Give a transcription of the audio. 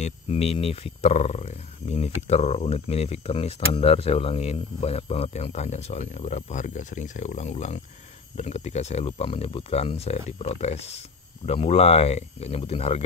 Mini Victor ya. Mini Victor, unit Mini Victor ini standar, saya ulangin, banyak banget yang tanya soalnya berapa harga, sering saya ulang-ulang, dan ketika saya lupa menyebutkan saya diprotes, udah mulai nggak nyebutin harga.